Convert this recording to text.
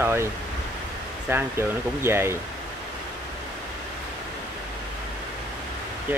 Rồi sang trường nó cũng về. Chứ.